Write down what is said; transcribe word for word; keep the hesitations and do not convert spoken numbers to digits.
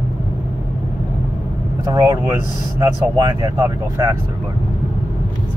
If the road was not so windy, I'd probably go faster, but it's